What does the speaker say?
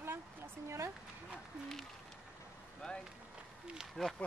La señora. Bye. Ya pues.